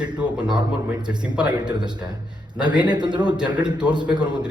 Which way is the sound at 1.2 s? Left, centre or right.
Centre.